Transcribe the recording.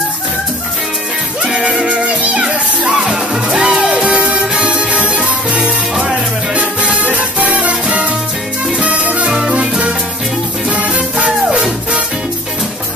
All right, everybody.